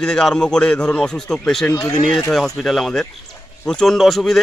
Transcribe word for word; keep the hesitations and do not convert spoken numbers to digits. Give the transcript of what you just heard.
থেকে আরম্ভ করে ধরুন অসুস্থ পেশেন্ট যদি নিয়ে যেতে হয় হসপিটালে, আমাদের প্রচণ্ড অসুবিধে।